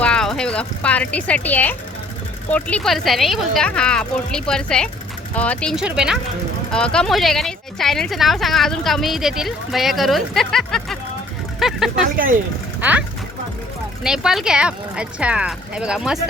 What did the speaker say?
Wow, हे बघा, पार्टीसाठी आहे. पोटली पर्स आहे, नाही बोलता? हा, पोटली पर्स आहे. 300 रुपये ना? कम हो जाएगा नाही? चॅनलचं नाव सांगा, अजून कमी देतील भैया करून. नेपाल का है. हा, नेपाल के आप? अच्छा, हे बघा, मस्त.